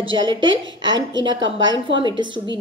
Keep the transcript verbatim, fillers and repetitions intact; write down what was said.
Gelatin, and in a combined form it is to be